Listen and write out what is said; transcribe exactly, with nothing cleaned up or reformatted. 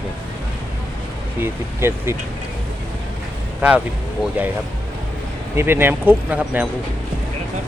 นี่ สี่สิบเจ็ดสิบ เก้าสิบโอใหญ่ครับ นี่เป็นแหนมคุกนะครับแหนมคุก